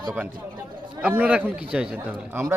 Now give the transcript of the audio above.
দোকানটি। আপনারা এখন কি চাইছেন তাহলে? আমরা